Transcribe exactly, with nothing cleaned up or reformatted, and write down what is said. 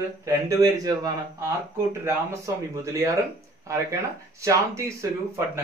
രണ്ടുപേര് ചേർന്നാണ്. ആർക്കോട്ട് രാമസ്വാമി മുതലിയാറും ആരൊക്കെയാണ്? ശാന്തി സ്വരൂപ്.